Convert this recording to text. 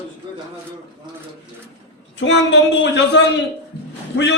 중앙본부 여성 부여.